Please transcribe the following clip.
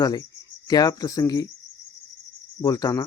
झाले. त्या प्रसंगी बोलताना.